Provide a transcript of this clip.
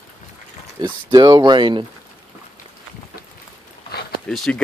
It's still raining. It's your